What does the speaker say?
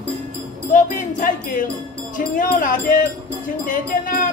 高品彩镜，清香蜡烛，清茶点仔。